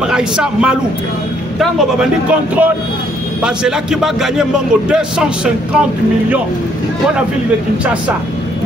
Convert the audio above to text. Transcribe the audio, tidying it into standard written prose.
Raissa Malu. Ntango babandi contrôle, bazelaki baganye mbongo 250 millions mpo na ville de Kinshasa.